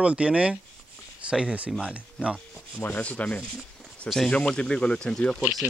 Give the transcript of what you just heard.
Tiene 6 decimales, no. Bueno, eso también. O sea, si yo multiplico el 82%